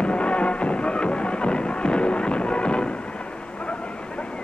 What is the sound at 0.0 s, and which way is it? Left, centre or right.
Music, left.